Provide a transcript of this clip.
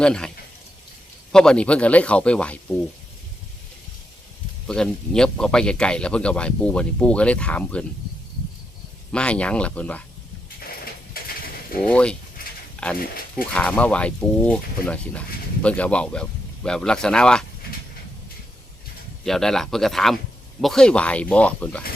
งินให้ พอบัดนี้เพิ่นก็เลยเข้าไปไหว้ปู่ เพิ่นก็เงียบเข้าไปไกลๆ แล้วเพิ่นก็ไหว้ปู่ บัดนี้ปู่ก็เลยถามเพิ่น มาหยังล่ะเพิ่นว่า โอ้ย อันผู้ข้ามาไหว้ปู่ เพิ่นว่าซี้นะ เพิ่นก็เว้าแบบลักษณะว่า เดี๋ยวได้ล่ะ เพิ่นก็ถาม บ่เคยไหว้บ่ เพิ่นว่า